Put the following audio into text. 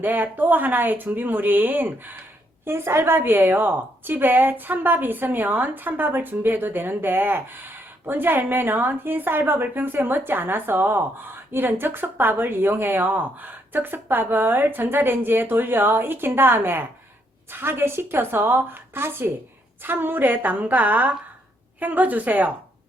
네, 또 하나의 준비물인 흰 쌀밥이에요. 집에 찬밥이 있으면 찬밥을 준비해도 되는데 뻔지 할매는 흰 쌀밥을 평소에 먹지 않아서 이런 즉석밥을 이용해요. 즉석밥을 전자레인지에 돌려 익힌 다음에 차게 식혀서 다시 찬물에 담가 헹궈주세요.